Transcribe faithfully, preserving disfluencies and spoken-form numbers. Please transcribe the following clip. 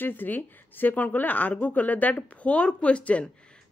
three ସେ କ'ଣ କଲେ ଆର୍ଗୁ କଲେ that four question.